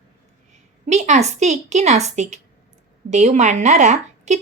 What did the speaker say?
मी आस्तिक की नास्तिक, देव मानणारा की.